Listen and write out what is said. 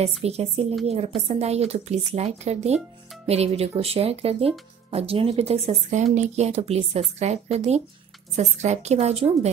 Recipe कैसी लगी? अगर पसंद आई हो तो प्लीज़ लाइक कर दें, मेरे वीडियो को शेयर कर दें और जिन्होंने अभी तक सब्सक्राइब नहीं किया तो प्लीज़ सब्सक्राइब कर दें। सब्सक्राइब के बाजू।